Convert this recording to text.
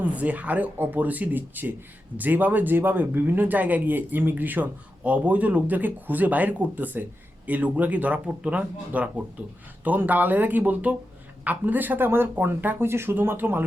যে হারে অপরিচি দিচ্ছে, যেভাবে যেভাবে বিভিন্ন জায়গায় গিয়ে ইমিগ্রেশন অবৈধ লোকদেরকে খুঁজে বাইর করতেছে, এই লোকগুলো কি ধরা পড়তো না? ধরা পড়তো। তখন দালালেরা কি বলতো, আপনাদের সাথে আমাদের কন্ট্যাক্ট হয়েছে শুধুমাত্র।